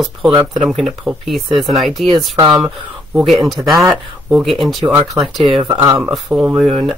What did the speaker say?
Pulled up that I'm going to pull pieces and ideas from. We'll get into that. We'll get into our collective full moon.